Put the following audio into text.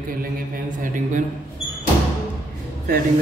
कर लेंगे friends setting पर। सेटिंग।